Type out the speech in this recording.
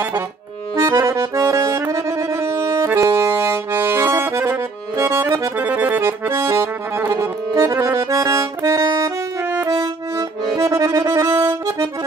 (no speech)